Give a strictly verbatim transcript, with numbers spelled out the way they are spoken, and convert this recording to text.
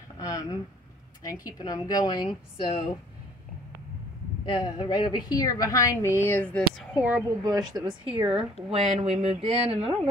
um, and keeping them going. So uh, right over here behind me is this horrible bush that was here when we moved in, and I don't know.